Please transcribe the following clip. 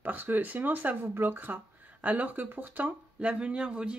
Parce que sinon, ça vous bloquera. Alors que pourtant, l'avenir vous dit